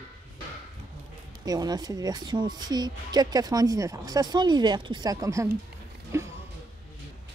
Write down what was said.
Et on a cette version aussi 4,99. Alors ça sent l'hiver tout ça quand même.